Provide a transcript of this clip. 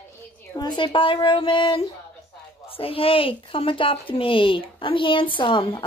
You want to say bye, Roman? Say, hey, come adopt me. I'm handsome.